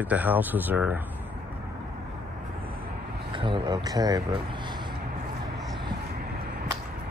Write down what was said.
The houses are kind of okay, but.